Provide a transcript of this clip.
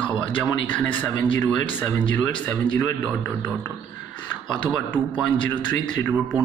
হওয়া, যেমন এখানে 708 708 708 dot dot dot dot, অথবা 2.03 3।